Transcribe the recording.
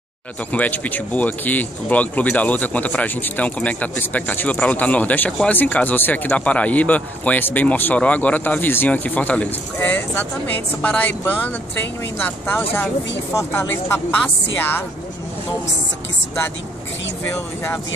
Eu tô com o Beth Pitbull aqui, o blog Clube da Luta. Conta pra gente então como é que tá a tua expectativa pra lutar no Nordeste. É quase em casa. Você aqui da Paraíba, conhece bem Mossoró, agora tá vizinho aqui em Fortaleza. É, exatamente, sou paraibana, treino em Natal, já vim em Fortaleza pra passear. Nossa, que cidade incrível, já vim.